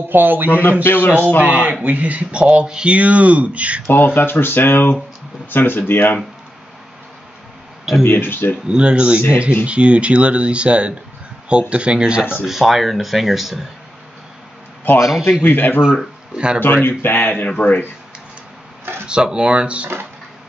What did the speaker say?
From the Paul, we hit him filler spot. so big. We hit Paul huge. Paul, if that's for sale, send us a DM. I'd be interested. Sick. Literally hit him huge. He literally said, hope the fingers, Massive. fire in the fingers today. Paul, I don't think we've ever done Had a break. you bad in a break. What's up, Lawrence?